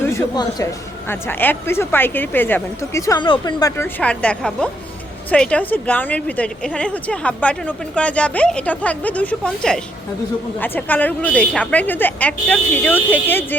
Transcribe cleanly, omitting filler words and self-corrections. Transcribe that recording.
250। আচ্ছা, এক পিসও পাইকারি পেয়ে যাবেন। তো কিছু আমরা open button shirt দেখাবো। সো এটা হচ্ছে গ্রাউন্ডের ভিতরে, এখানে হচ্ছে half button open করা যাবে। এটা থাকবে 250। হ্যাঁ, 250। আচ্ছা, কালারগুলো দেখি। আপনারা কিন্তু একটা ভিডিও থেকে যে